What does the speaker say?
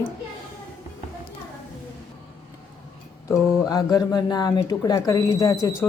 તો આ ગરમરના અમે ટુકડા કરી લીધા છે.